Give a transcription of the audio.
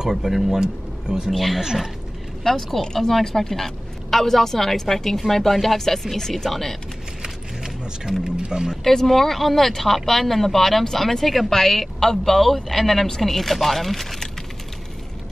Court, but it was in one restaurant. That was cool. I was not expecting that. I was also not expecting for my bun to have sesame seeds on it. Yeah, that's kind of a bummer. There's more on the top bun than the bottom, so I'm going to take a bite of both and then I'm just going to eat the bottom.